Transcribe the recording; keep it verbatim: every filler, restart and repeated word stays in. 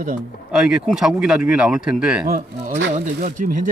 아, 이게 콩 자국이 나중에 남을 텐데. 어, 어, 어, 근데 이거 지금 현재.